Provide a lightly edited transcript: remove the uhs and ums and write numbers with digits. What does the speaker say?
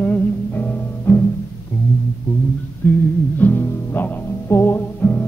Gonna bust this Rockport.